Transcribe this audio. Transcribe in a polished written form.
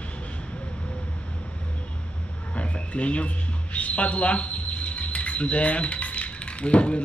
Perfect. Clean your spatula, and then we will